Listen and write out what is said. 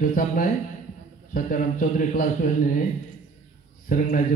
Rwchapnai Satyaram Chaudhary class 12 ni swrwngnai.